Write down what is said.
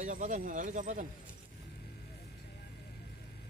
Copotan, lalu copotan.